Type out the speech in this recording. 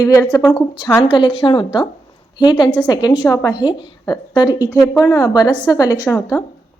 वेअरचं पण खूप छान कलेक्शन होतं. हे त्यांचं सेकंड शॉप आहे, तर इथे पण बरंचसं कलेक्शन होतं.